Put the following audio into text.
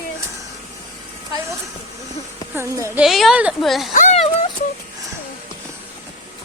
Kaybolduk. Nereye geldik böyle? Aa, burası.